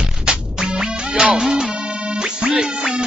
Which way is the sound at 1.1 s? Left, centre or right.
Right.